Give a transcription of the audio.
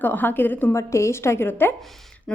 ಹಾಕಿದರೆ ತುಂಬ ಟೇಸ್ಟಾಗಿರುತ್ತೆ.